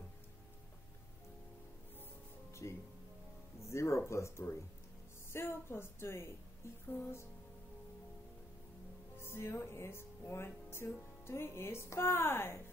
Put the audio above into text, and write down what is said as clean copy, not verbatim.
G. 0 plus 3. 0 plus 3 equals 0 is 1, 2, 3 is 5.